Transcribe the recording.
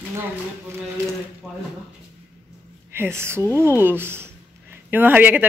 No, pues me duele la espalda. Jesús. Yo no sabía que te